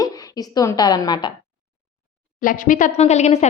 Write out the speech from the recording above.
ఇస్తూ ఉంటారనమాట. లక్ష్మీతత్వం కలిగిన.